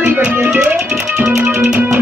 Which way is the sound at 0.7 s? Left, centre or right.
Centre.